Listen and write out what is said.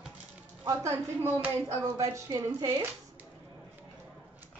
Authentic Moments of Ovechkin and Toews.